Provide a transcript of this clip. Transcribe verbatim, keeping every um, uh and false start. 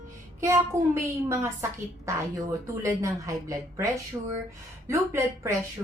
Kaya kung may mga sakit tayo tulad ng high blood pressure, low blood pressure,